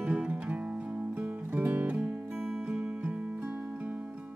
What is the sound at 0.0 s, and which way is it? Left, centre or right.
Music, centre.